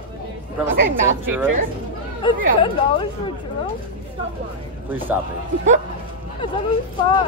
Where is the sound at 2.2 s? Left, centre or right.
Centre.